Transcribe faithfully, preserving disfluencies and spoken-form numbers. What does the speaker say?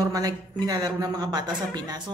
Normal na nilalaro ng mga bata sa Pinas. So,